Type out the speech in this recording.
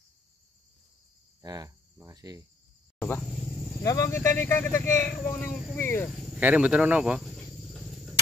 Ya, makasih. Apa? Lah wong kita ini kan kita ke wong ning kuwi ya. Kere mboten ono apa?